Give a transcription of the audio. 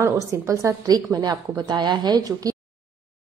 और सिंपल सा ट्रिक मैंने आपको बताया है जो कि।